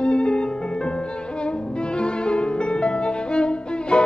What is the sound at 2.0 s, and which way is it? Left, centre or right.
Music, left.